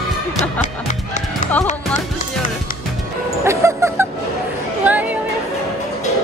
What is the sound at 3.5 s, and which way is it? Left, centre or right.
Music, centre.